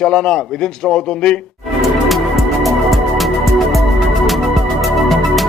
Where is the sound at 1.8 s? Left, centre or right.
Centre.